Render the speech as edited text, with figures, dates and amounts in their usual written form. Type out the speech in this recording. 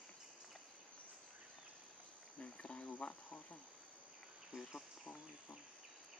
នៅក្រៅពិបាកថតវារត់ផងអីផង។